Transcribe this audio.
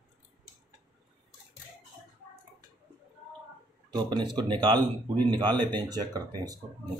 तो अपन इसको पूरी निकाल लेते हैं, चेक करते हैं इसको।